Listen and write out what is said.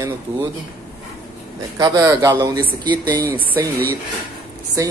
Tudo. Cada galão desse aqui tem 100 litros. 100